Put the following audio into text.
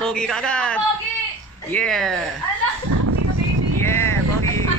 Pogi ka agad. Pogi! Yeah. Ala! Yeah, pogi.